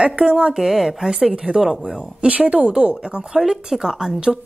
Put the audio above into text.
깔끔하게 발색이 되더라고요. 이 섀도우도 약간 퀄리티가 안 좋다.